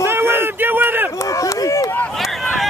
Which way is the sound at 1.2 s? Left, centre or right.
Left.